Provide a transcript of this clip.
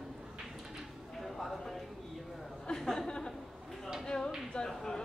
你扮到不經意咁樣。你好唔在乎。